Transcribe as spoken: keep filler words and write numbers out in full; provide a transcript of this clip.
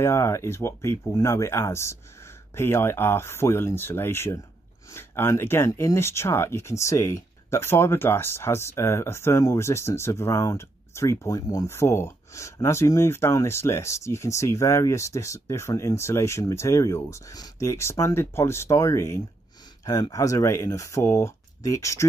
R is what people know it as, P I R foil insulation. And again, in this chart, you can see that fiberglass has a, a thermal resistance of around three point one four. And as we move down this list, you can see various different insulation materials. The expanded polystyrene um, has a rating of four. The extruded